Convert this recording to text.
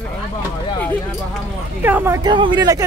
Cama, cama, mire la cara.